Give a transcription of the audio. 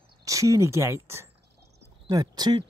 Tunygate. No,